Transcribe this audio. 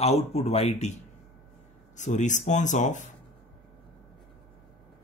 Output yt. So response of